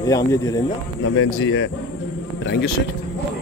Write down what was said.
Hier haben wir die Rinder, dann werden sie reingeschickt.